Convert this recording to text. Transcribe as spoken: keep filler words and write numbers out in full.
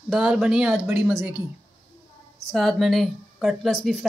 दाल बनी आज बड़ी मज़े की, साथ मैंने कटलस भी।